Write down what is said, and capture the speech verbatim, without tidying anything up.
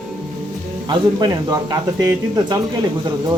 अजून पण आहे ना द्वारका. आता ते तिथं चालू केले गुजरात.